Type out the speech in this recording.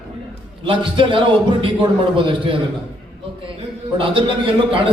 ಲಕ್ಷದಲ್ಲಿ ಯಾರೋ ಒಬ್ರು ಡಿಕೋಡ್ ಮಾಡ್ಬೋದು ಅಷ್ಟೇ ಅದನ್ನ. ಬಟ್ ಅದನ್ನ ನನಗೆಲ್ಲೂ ಕಾಣಿಸ್.